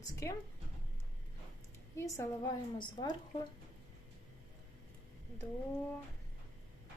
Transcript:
І заливаємо зверху до.